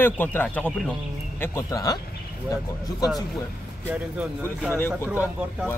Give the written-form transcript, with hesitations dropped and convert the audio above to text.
Un contrat, tu as compris, non? Un contrat, hein? Ouais, d'accord. Je compte sur vous, hein. Tu as raison. Faut lui demander un contrat. Trop important.